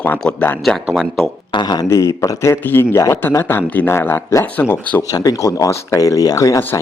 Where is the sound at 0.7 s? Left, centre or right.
Centre.